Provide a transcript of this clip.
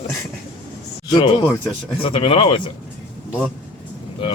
Що? Додумався ще. Це тобі нравится? Да. Да.